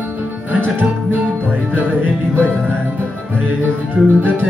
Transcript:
And she took me by the lily white hand, led me through the